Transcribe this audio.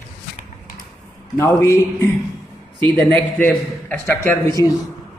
Now we see the next structure, which is